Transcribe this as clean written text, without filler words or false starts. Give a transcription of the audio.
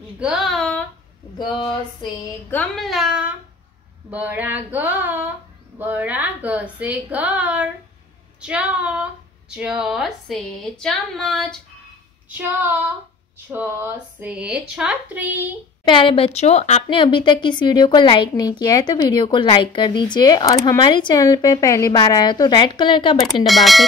ग, ग से गमला, बड़ा ग, बड़ा ग से घर। च, च से चम्मच, छ, छ से छतरी। प्यारे बच्चों, आपने अभी तक इस वीडियो को लाइक नहीं किया है तो वीडियो को लाइक कर दीजिए और हमारे चैनल पर पहली बार आया तो रेड कलर का बटन दबा के।